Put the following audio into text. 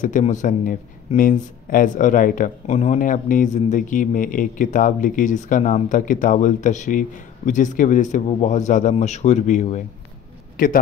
मुसन्निफ़ means as a writer. उन्होंने अपनी ज़िंदगी में एक किताब लिखी जिसका नाम था किताबुल तशरीह, जिसके वजह से वो बहुत ज़्यादा मशहूर भी हुए।